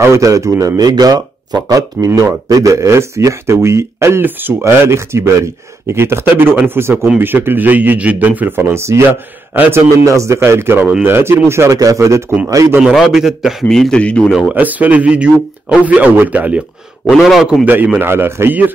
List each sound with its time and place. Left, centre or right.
0.0 s a man's voice: right
9.5 s a man's voice: right
9.8 s speech: right
11.8 s a man's voice: right
12.8 s a man's voice: centre
13.7 s speech: centre
14.5 s a man's voice: right
17.0 s a man's voice: centre
18.0 s speech: right